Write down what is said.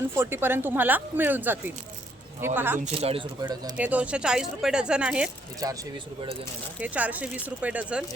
40पर्यंत तुम्हाला मिळून जातील. हे पहा. 240 रुपये डझन. हे 240 रुपये डझन आहेत. हे 420 रुपये डझन आहे ना. हे 420 रुपये डझन.